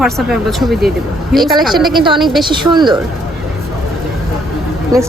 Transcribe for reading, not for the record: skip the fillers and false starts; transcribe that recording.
হোয়াটসঅ্যাপে আমরা ছবি দিয়ে দেবো। এই কালেকশনটা কিন্তু অনেক বেশি সুন্দর। নেক্সট।